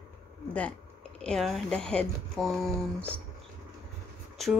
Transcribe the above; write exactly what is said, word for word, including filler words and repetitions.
The air, the headphones. True.